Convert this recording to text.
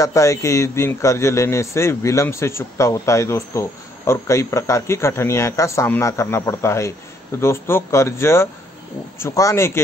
जाता है कि इस दिन कर्ज लेने से विलंब से चुकता होता है दोस्तों, और कई प्रकार की कठिनाइयों का सामना करना पड़ता है। तो दोस्तों, कर्ज चुकाने के